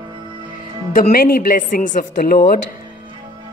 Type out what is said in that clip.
The many blessings of the Lord.